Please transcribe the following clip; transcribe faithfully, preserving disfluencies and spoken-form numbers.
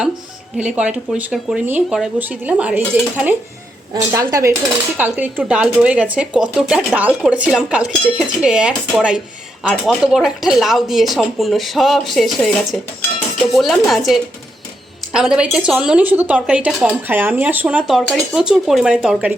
ঢেলে কড়াইটা পরিষ্কার করে নিয়ে কড়াই বসিয়ে দিলাম। আর এই যে এইখানে ডালটা বের করে নিয়েছি, কালকে একটু ডাল রয়ে গেছে। কতটা ডাল করেছিলাম কালকে দেখেছিলে, এক কড়াই, আর অত বড় একটা লাউ দিয়ে সম্পূর্ণ সব শেষ হয়ে গেছে। তো বললাম না যে আমাদের বাড়িতে চন্দনই শুধু তরকারিটা কম খায়, আমি আর সোনা তরকারি প্রচুর পরিমাণে তরকারি।